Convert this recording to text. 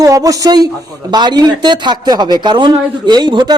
অবশ্যই বাড়িতে থাকতে হবে, কারণ এই ভোটার।